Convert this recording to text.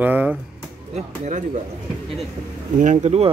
Merah juga. Ini yang kedua.